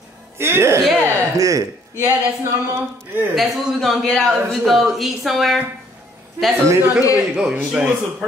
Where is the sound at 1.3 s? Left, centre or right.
Right.